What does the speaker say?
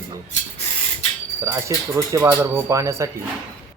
तर असेच रोजचे बाजारभाव पाहण्यासाठी.